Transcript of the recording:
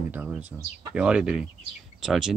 그래서 병아리들이 잘